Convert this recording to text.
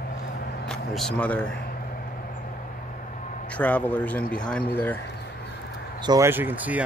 There's some other travelers in behind me there. So as you can see,